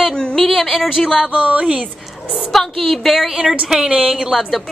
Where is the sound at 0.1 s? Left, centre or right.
Left.